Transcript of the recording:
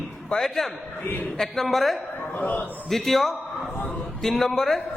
কয় আইটেম? এক নম্বরে, দ্বিতীয়, তিন নম্বরে।